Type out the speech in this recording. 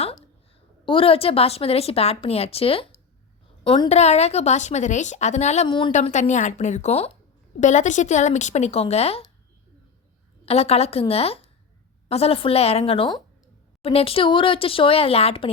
ஊற வச்ச பாஸ்மதி ரைஸ் இப்போ ஆட் பண்ணியாச்சு. 1.5 அழகு பாஸ்மதி ரைஸ், அதனால் 3 டம்ளர் தண்ணி ஆட் பண்ணியிருக்கோம். இப்போ எல்லாத்தையும் சேர்த்து நல்லா மிக்ஸ் பண்ணிக்கோங்க. நல்லா கலக்குங்க. மசாலா ஃபுல்லாக இறங்கணும். இப்போ நெக்ஸ்ட்டு ஊற வச்ச சோயா அதில் ஆட் பண்ணி.